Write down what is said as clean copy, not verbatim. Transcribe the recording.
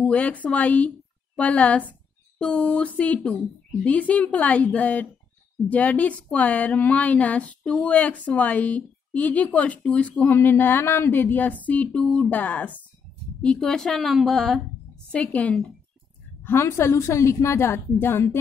2xy plus 2c2। This implies that z square minus 2xy is equal to, इसको हमने नया नाम दे दिया c2 dash. Equation number second. हम सोल्यूशन लिखना जानते।